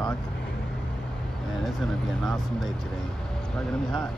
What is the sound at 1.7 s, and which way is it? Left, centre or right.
Speech, centre.